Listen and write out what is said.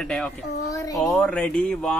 Okay. O ready.